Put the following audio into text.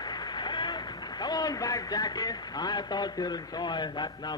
Well, come on back, Jackie. I thought you'd enjoy that number.